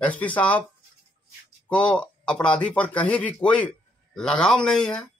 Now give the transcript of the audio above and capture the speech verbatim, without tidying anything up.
SP साहब को अपराधी पर कहीं भी कोई लगाम नहीं है।